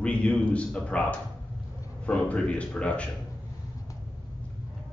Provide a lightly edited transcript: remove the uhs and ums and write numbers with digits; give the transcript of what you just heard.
Reuse a prop from a previous production.